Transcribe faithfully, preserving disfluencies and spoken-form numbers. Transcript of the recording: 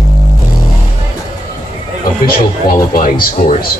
Official qualifying scores.